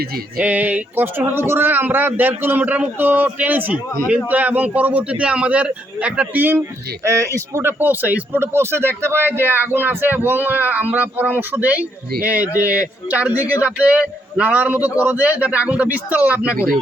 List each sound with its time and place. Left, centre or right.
0.3 s a man's voice: right
6.3 s speech: right
6.6 s speech: right
8.5 s a man's voice: right